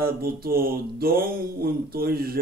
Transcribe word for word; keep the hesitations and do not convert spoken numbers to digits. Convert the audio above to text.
Botou Dom Antônio.